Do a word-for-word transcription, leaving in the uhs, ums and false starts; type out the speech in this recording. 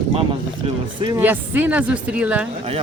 Мама зустріла сина. Я сина зустріла. А я.